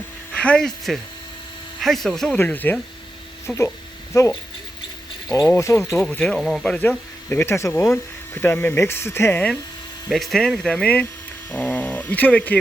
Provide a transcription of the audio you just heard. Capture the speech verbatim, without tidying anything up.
Highest, high servo, 서보 돌려주세요. 속도, 서보. 어, 서보 속도 보세요. 어마어마 빠르죠? 네, metal servo on. 그 다음에 max 십, max 십, 그 다음에 어, 이천오백 케이.